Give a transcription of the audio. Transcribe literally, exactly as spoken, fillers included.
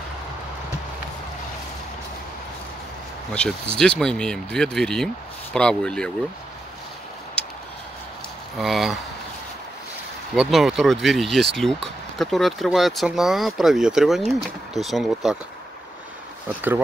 Значит, здесь мы имеем две двери, правую и левую. В одной и во второй двери есть люк, который открывается на проветривание. То есть он вот так открывается.